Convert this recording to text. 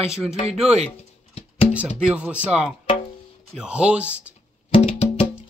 Why shouldn't we do it? It's a beautiful song. Your host,